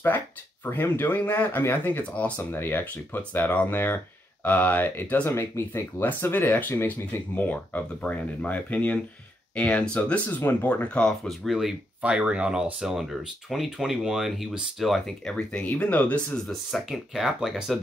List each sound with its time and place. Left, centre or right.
0.7 s speech: left
5.3 s speech: left; by 11.1 s centre
11.2 s speech: centre
16.4 s speech: centre